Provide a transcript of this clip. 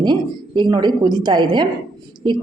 ಈಗ ನೋಡಿ ಕುದೀತಾ ಇದೆ. ಈಗ.